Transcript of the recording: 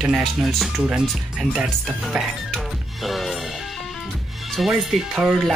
International students, and that's the fact. So what is the third